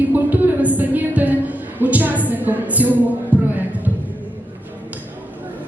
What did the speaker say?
Культури ви стаєте учасником цього проекту.